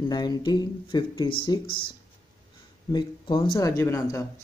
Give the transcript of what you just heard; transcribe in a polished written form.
1956 में कौन सा राज्य बना था?